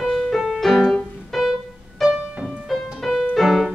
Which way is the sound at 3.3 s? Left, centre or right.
Centre.